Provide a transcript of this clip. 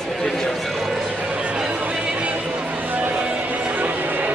Videos.